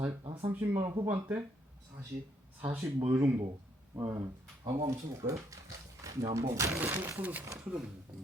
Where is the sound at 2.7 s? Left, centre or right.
Right.